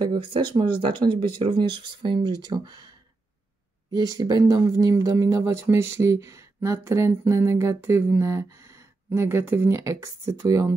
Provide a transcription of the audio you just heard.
Tego chcesz, możesz zacząć być również w swoim życiu. Jeśli będą w nim dominować myśli natrętne, negatywne, negatywnie ekscytujące.